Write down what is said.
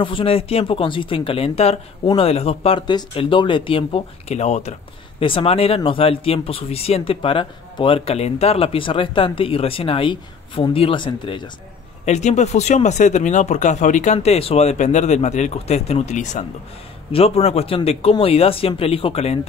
Una fusión a destiempo consiste en calentar una de las dos partes el doble de tiempo que la otra. De esa manera nos da el tiempo suficiente para poder calentar la pieza restante y recién ahí fundirlas entre ellas. El tiempo de fusión va a ser determinado por cada fabricante, eso va a depender del material que ustedes estén utilizando. Yo, por una cuestión de comodidad, siempre elijo calentar.